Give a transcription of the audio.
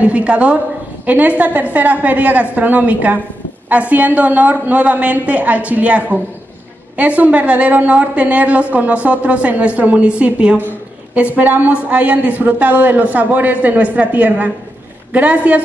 Calificador en esta tercera feria gastronómica, haciendo honor nuevamente al chileajo. Es un verdadero honor tenerlos con nosotros en nuestro municipio. Esperamos hayan disfrutado de los sabores de nuestra tierra. Gracias.